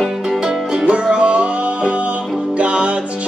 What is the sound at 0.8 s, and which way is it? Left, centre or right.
Music, right.